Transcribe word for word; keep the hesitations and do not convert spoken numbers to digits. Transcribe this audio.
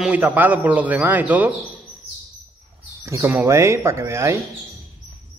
Muy tapado por los demás y todo. Y como veis, para que veáis.